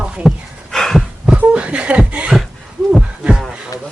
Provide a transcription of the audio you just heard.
Okay.